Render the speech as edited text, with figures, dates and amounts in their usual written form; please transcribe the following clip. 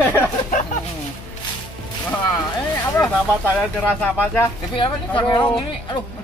Nah, ini apa? Sahabat, saya nyerah sahabat ya. Tapi apa ini kamerong ini? Aduh.